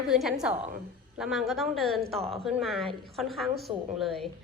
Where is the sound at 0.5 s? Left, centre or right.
Right.